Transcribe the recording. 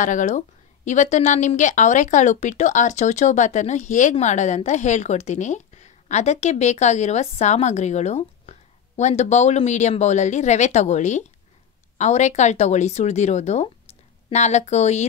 ಇವತ್ತು ನಾನು ನಿಮಗೆ ಅವರೆಕಾಳು ಉಪ್ಪಿಟ್ಟು ಆರ್ ಚೌಚೌಬಾತನ್ನು ಹೇಗೆ ಮಾಡೋದಂತ ಹೇಳ್ಕೊಡ್ತೀನಿ. ಅದಕ್ಕೆ ಬೇಕಾಗಿರುವ ಸಾಮಗ್ರಿಗಳು: ಒಂದು ಬೌಲು ಮೀಡಿಯಮ್ ಬೌಲಲ್ಲಿ ರವೆ ತಗೊಳ್ಳಿ, ಅವರೆಕಾಳು ತಗೊಳ್ಳಿ ಸುಳಿದಿರೋದು, 4.